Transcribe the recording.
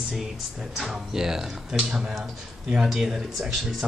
Seeds that come out. The idea that it's actually